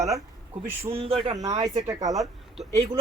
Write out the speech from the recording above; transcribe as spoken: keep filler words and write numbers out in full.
Colour, খুবই সুন্দর একটা নাইস একটা কালার। তো এইগুলো।